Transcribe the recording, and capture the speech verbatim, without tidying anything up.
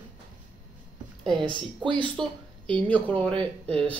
Eh sì, questo è il mio colore eh,